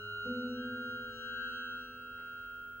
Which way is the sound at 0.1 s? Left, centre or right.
Left.